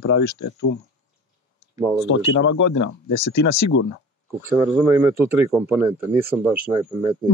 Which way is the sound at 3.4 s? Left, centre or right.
Left.